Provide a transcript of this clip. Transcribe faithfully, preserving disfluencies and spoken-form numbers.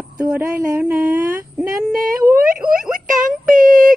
ตัวได้แล้วนะ นั่นแน่อุ้ยอุ้ยอุ้ยกลางปีก